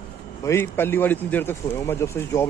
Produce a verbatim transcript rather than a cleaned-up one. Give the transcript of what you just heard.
भाई पहली बार इतनी देर तक सोया हूँ मैं जब से जॉब।